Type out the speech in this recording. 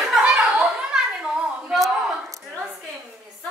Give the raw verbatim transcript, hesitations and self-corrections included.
너무 많이 넣어. 이거 밸런스 게임 했어?